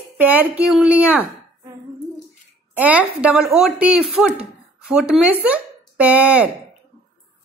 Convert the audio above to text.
पैर की उंगलियां। FOOT foot, foot means पैर।